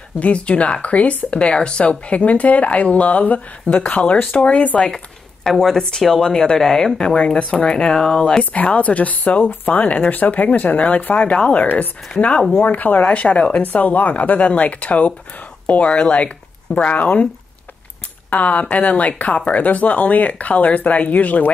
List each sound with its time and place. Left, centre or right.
0.2 s speech: left
4.7 s speech: centre
7.2 s speech: left
8.5 s speech: left
11.2 s speech: left
18.3 s speech: left